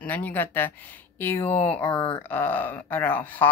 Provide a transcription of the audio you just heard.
And then you got the eagle or I don't know,